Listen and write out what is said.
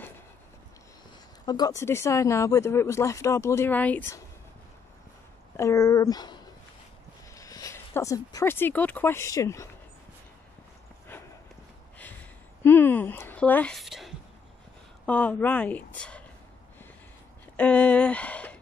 I've got to decide now whether it was left or bloody right. That's a pretty good question. Left or right?